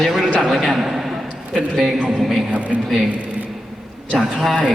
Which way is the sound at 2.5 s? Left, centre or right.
Right.